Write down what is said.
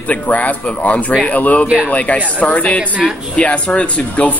The grasp of Andre a little bit. Like I started to go.